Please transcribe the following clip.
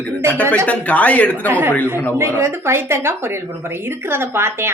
தட்டை பைத்தங்காய் எடுத்து நம்ம பொரியல் பண்ண போறோம். இன்னைக்கு வந்து பைத்தங்காய் பொரியல் பண்ண போறோம். இருக்கிறத பார்த்தேன்.